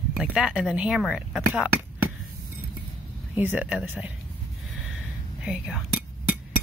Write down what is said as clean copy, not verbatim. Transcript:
Like that, and then hammer it up top. Use it the other side. There you go.